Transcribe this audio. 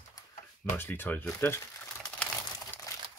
Nicely tidied up desk.